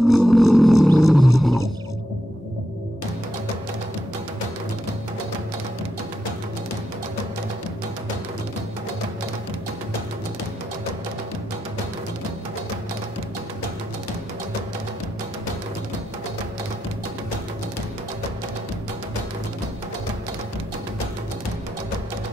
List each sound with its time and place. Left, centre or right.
0.1 s roaring cats: centre